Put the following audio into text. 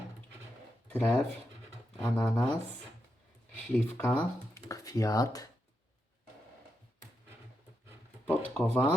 Trefl, ananas, śliwka, kwiat, podkowa.